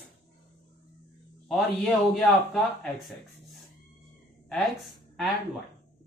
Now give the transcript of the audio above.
और ये हो गया आपका x axis, x and Y.